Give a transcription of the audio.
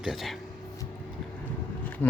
Dedi.